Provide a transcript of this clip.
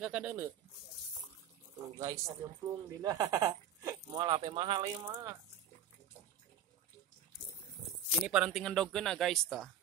Gak kadeuleu. Tuh guys, Cemplung dina. Moal HP mahal ieu mah. Ini paranti ngendogkeun guys tah.